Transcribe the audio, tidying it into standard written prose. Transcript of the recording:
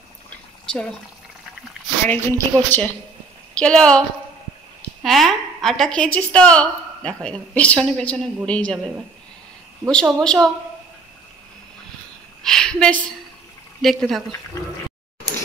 চলো, আরেকজন কি করছে? কি হলো? হ্যাঁ, আটা খেয়েছিস তো? দেখো দেখো, পেছনে পেছনে ঘুরেই যাবে এবার। বসো বসো, বেশ দেখতে থাকো।